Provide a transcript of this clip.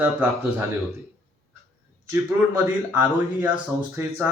प्राप्त झाले होते. चिपळूणमधील आरोही या संस्थेचा.